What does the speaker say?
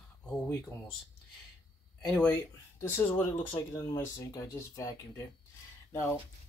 A whole week almost. Anyway, this is what it looks like in my sink. I just vacuumed it. Now,